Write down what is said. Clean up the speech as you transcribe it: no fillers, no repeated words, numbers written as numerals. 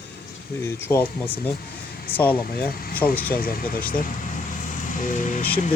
Çoğaltmasını sağlamaya çalışacağız arkadaşlar. Şimdi.